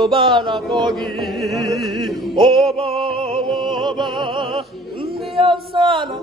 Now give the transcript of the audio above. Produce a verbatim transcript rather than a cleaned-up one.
Yoruba na-akpọ gị ọba, ọba. Ndị Hausa.